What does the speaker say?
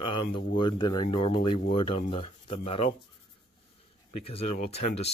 On the wood than I normally would on the metal, because it will tend to